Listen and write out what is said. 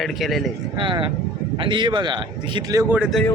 Add केलेले. हा, आणि हे बघा, हिथले घोडे तर.